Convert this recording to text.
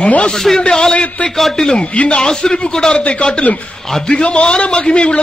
மோசேயுடைய ஆலயத்தை காட்டிலும் இந்த ஆசரிப்பு கூடாரத்தை காட்டிலும் அதிகமான மகிமை.